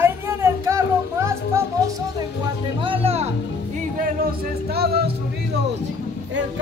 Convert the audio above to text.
Ahí viene el carro más famoso de Guatemala y de los Estados Unidos. El